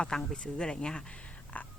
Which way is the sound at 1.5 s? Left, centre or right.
Left.